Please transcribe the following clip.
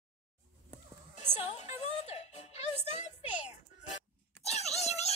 So I'm older. How's that fair?